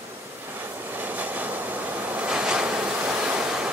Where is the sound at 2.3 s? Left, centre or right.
Centre.